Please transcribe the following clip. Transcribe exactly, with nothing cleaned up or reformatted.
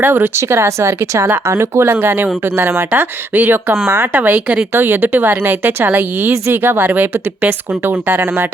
వృశ్చిక రాశి వారికి చాలా అనుకూలంగానే ఉంటుందన్నమాట. వీరి యొక్క మాట వైఖరితో ఎదుటి వారిని అయితే చాలా ఈజీగా వారి వైపు తిప్పేసుకుంటూ ఉంటారనమాట.